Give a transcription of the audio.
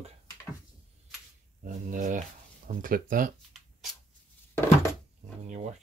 And unclip that, and you whack